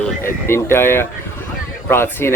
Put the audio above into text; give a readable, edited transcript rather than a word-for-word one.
এই তিনটা প্রাচীন।